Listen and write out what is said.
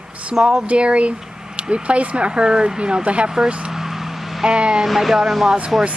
Small dairy replacement herd, you know, the heifers, and my daughter-in-law's horse.